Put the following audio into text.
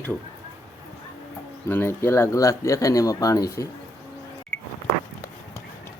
મીઠું અને પેલા ગ્લાસ દેખાય ને એમાં પાણી છે.